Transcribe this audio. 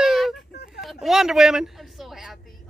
Wonder Women. I'm so happy.